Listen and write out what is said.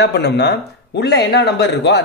என்ன பண்ணோம்னா உள்ள என்ன நம்பர் இருக்கோ.